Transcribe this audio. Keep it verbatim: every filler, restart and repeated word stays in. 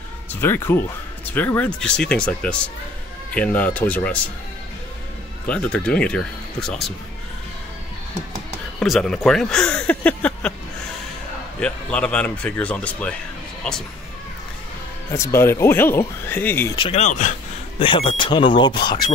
It's very cool. It's very rare that you see things like this in uh, Toys R Us. Glad that they're doing it here. Looks awesome. What is that, an aquarium? Yeah, a lot of anime figures on display. It's awesome. That's about it. Oh, hello. Hey, check it out. They have a ton of Roblox.